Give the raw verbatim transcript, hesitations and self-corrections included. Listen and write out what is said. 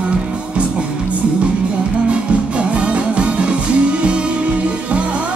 청춘이란.